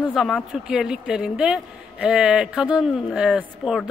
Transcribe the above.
Zaman Türkiye liglerinde kadın sporda.